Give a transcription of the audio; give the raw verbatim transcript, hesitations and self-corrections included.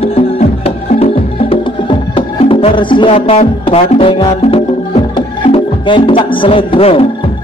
Persiapan bantengan Kecak Slendro.